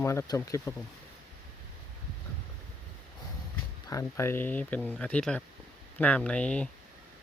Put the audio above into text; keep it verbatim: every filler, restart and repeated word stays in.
มารับชมคลิปครับผม ผ่านไปเป็นอาทิตย์แล้วครับน้ำใน